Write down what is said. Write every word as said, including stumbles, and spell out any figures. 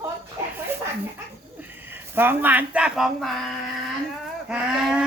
ของหวานจ้าของหวานค่ะ